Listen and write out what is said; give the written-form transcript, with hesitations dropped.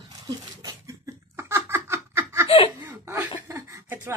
I try.